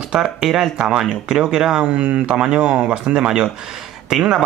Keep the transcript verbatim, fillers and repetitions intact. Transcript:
Gustar era el tamaño. Creo que era un tamaño bastante mayor. Tenía una